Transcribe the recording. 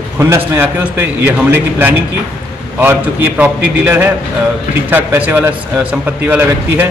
खुन्नस में आके उस पर ये हमले की प्लानिंग की। और चूंकि ये प्रॉपर्टी डीलर है, ठीक ठाक पैसे वाला, संपत्ति वाला व्यक्ति है।